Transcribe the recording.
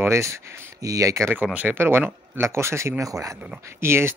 Errores y hay que reconocer, pero bueno, la cosa es ir mejorando, ¿no? Y